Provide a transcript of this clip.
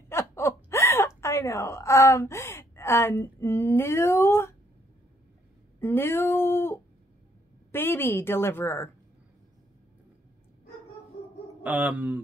I know. New baby deliverer.